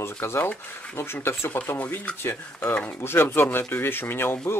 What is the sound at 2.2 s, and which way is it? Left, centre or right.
Speech, left.